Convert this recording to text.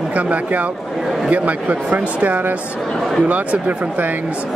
Come back out, get my quick French status, do lots of different things.